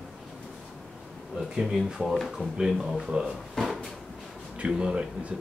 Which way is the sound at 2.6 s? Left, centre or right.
Centre.